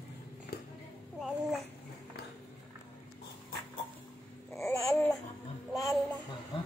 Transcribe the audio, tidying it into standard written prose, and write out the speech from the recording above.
Mama.